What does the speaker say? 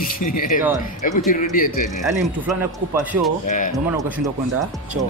Unaona? Hebu jirudie tena. Yaani mtu fulani akukupa show, ndio maana ukashindwa kwenda choo.